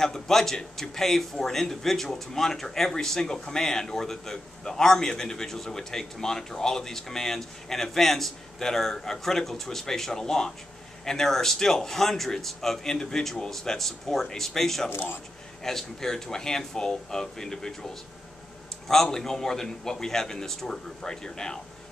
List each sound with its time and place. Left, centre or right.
0.0 s a man's voice: centre
14.9 s a man's voice: left
15.6 s a man's voice: centre
19.1 s a man's voice: centre